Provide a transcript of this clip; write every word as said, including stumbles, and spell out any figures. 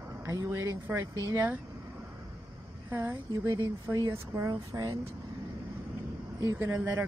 Are you waiting for Athena? Huh? You waiting for your squirrel friend? Are you gonna let her